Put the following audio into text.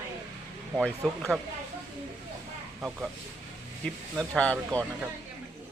หอยซุกนะครับ เอาก็ จิบน้ำชาไปก่อนนะครับ